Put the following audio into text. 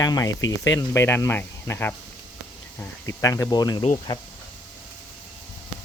ยางใหม่4เส้นใบดันใหม่นะครับ ติดตั้งเทอร์โบ1ลูกครับ